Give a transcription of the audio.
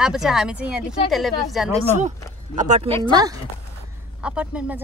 अब चाहिँ हामी चाहिँ यहाँदेखि तेल अभिभ जाँदैछु अपार्टमेन्टमा।